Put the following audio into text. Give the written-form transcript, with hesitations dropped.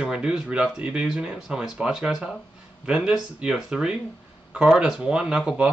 Thing we're going to do is read off the eBay usernames, how many spots you guys have. Vendis, you have 3. Card has 1. Knuckle